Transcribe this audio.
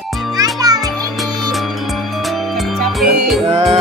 Ada ini. Capek.